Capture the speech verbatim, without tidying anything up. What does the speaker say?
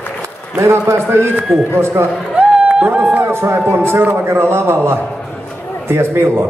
Meinaa päästä itku, koska Brother Firetribe on seuraava kerran lavalla. Ties milloin.